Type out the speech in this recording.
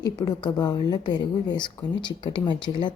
ఇప్పుడు ఒక బౌల్లో పెరుగు వేసుకొని చిక్కటి మజ్జిగలా.